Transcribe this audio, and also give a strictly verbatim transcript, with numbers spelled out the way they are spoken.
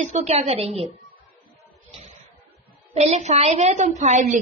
इसको क्या करेंगे, पहले फाइव है तो हम फाइव लिख।